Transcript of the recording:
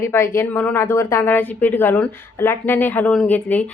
पाहिजे म्हणून अगोदर तांदळाचे पीठ घालून लाटण्याने हलवून घेतले.